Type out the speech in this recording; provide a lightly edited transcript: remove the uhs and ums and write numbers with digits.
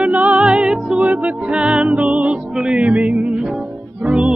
Nights with the candles gleaming through.